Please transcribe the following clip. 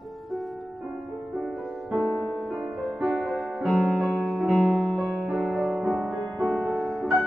(no speech)